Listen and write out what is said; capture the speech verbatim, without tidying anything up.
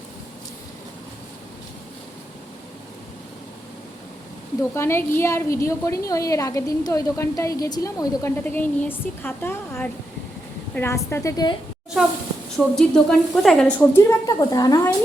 দোকানে গিয়ে আর ভিডিও করিনি, ওই এর আগের দিন তো ওই দোকানটাই গেছিলাম, ওই দোকানটা থেকেই নিয়ে এসেছি খাতা। আর রাস্তা থেকে সব সবজির দোকান কোথায় গেল, সবজির ব্যাগটা কোথায় আনা হয়নি।